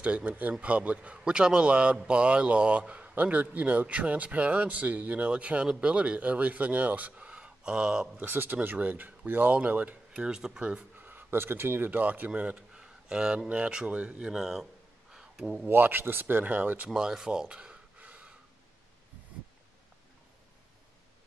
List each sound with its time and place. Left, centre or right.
0.0 s speech: right
8.2 s speech: right
10.1 s speech: centre
10.8 s speech: right
12.5 s a sound: centre
13.5 s speech: right
14.4 s a sound: centre
15.7 s speech: right
16.9 s gasp: centre